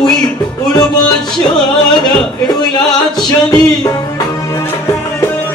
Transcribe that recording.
قلوب عطشانة اروي العطشانين.